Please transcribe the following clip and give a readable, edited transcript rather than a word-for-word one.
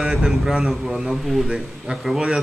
Temprano, pero no pude. Acabo de